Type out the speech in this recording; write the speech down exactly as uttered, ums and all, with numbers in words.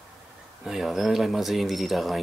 Naja, werden wir gleich mal sehen, wie die da rein.